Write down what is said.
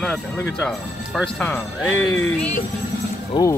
Nothing. Look at y'all. First time. Hey. Ooh.